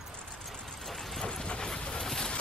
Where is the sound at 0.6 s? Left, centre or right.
Centre.